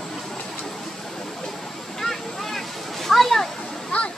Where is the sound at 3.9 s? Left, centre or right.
Left.